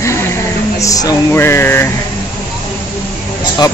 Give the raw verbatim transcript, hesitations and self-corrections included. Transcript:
Somewhere up.